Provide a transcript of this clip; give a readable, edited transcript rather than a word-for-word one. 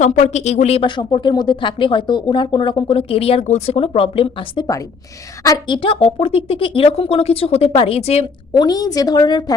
সম্পর্কে এগুলি বা সম্পর্কের মধ্যে থাকলে হয়তো ওনার কোনো রকম কোনো কেরিয়ার গোলসে কোনো প্রবলেম আসতে পারে। আর এটা অপর দিক থেকে এরকম কোনো কিছু হতে পারে যে উনি যে ধরনের